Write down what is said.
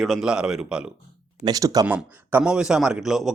760 రూపాయలు. నెక్స్ట్ ఖమ్మం. ఖమ్మం వ్యవసాయ మార్కెట్లో.